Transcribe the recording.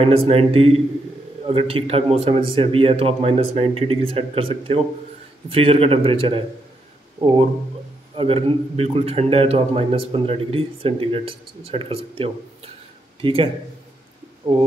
-90 अगर ठीक ठाक मौसम है जैसे अभी है तो आप -90 डिग्री सेट कर सकते हो, फ्रीज़र का टेम्परेचर है। और अगर बिल्कुल ठंडा है तो आप -15 degree centigrade set कर सकते हो, ठीक है। और।